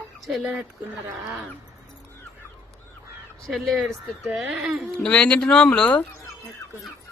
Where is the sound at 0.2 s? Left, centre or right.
Centre.